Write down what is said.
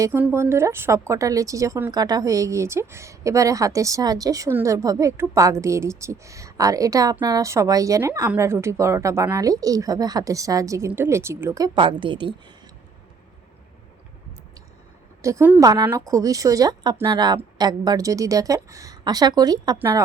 দেখুন বন্ধুরা, সবকটা লেচি যখন কাটা হয়ে গিয়েছে, এবারে হাতের সাহায্যে সুন্দরভাবে একটু পাক দিয়ে দিচ্ছি। আর এটা আপনারা সবাই জানেন, আমরা রুটি পরোটা বানালেই এইভাবে হাতের সাহায্যে কিন্তু লেচিগুলোকে পাক দিয়ে দিই। দেখুন বানানো খুবই সোজা, আপনারা একবার যদি দেখেন আশা করি আপনারা